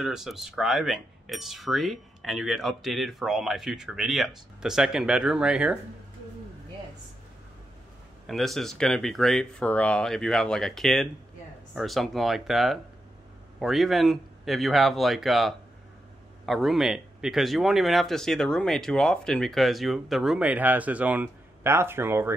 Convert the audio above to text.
Consider subscribing. It's free and you get updated for all my future videos. The second bedroom right here. Yes. And this is going to be great for if you have like a kid or something like that. Or even if you have like a roommate, because you won't even have to see the roommate too often because the roommate has his own bathroom over